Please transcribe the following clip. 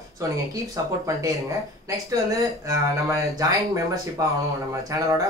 So நீங்கள் keep support பண்ணிட்டே இருங்க. நெக்ஸ்ட் வந்து நம்ம ஜாயின் மெம்பர்ஷிப் ஆகணும், நம்ம சேனலோட.